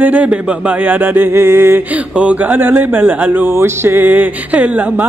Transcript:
Oh God,